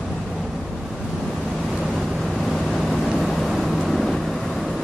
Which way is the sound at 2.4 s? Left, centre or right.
Centre.